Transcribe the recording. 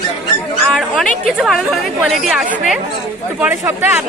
আর অনেক কিছু ভালো ধরনের কোয়ালিটি আসবে। তো পরের সপ্তাহে।